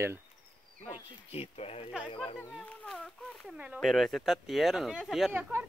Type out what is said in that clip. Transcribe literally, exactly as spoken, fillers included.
Muy chiquito ese iba a llevar uno. Córteme uno, córtemelo. Pero este está tierno, tierno.